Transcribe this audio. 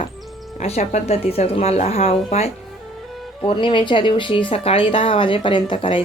अशा पद्धतीचा तुम्हाला हा उपाय पौर्णिमेच्या दिवशी सकाळी 10 वाजेपर्यंत करायचा.